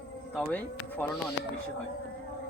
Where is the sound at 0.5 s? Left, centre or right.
Centre.